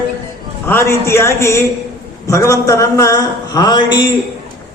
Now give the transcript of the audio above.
ಆ ರೀತಿಯಾಗಿ ಭಗವಂತನನ್ನ ಹಾಡಿ.